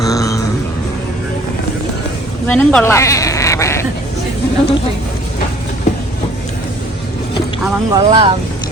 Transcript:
ഇവനും കൊള്ളാം, അവൻ കൊള്ളാം.